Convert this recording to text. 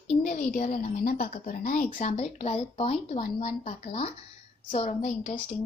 இந்த வீடியோவில் நம்ம என்ன பார்க்க போகிறோம்னா எக்ஸாம்பிள் 12.11 பார்க்கலாம். ஸோ ரொம்ப இன்ட்ரெஸ்டிங்.